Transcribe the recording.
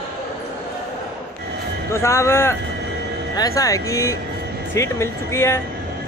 तो साहब ऐसा है कि सीट मिल चुकी है।